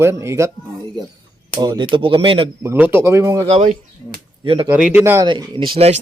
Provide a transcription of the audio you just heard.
Yan, igat. Oh, igat. Oh, dito po kami, magluto kami mga kabay. Yun, naka-ready na, in-slice.